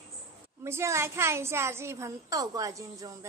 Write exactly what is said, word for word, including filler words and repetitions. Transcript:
我们先来看一下这一盆倒挂金钟的。